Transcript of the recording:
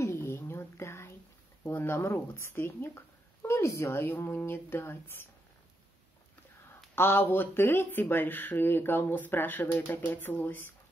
Оленю дай, он нам родственник, нельзя ему не дать. А вот эти большие кому, спрашивает опять лось.